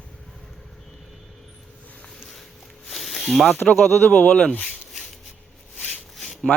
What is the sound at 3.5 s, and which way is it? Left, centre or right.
Speech, left.